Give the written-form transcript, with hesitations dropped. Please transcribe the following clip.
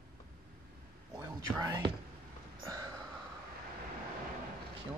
Oil drain.